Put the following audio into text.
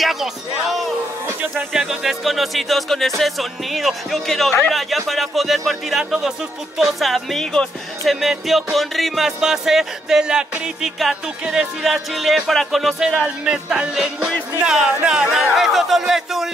Muchos Santiagos desconocidos con ese sonido. Yo quiero ir allá para poder partir a todos sus putos amigos. Se metió con rimas base de la crítica. Tú quieres ir a Chile para conocer al metal lingüística. No, no, no, esto solo es un